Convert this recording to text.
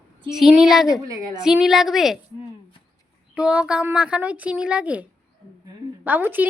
চিনি লাগে? ভুলে গেলাম। চিনি লাগবে? টক আম মাখানোয় চিনি লাগে? বাবু, চিনি।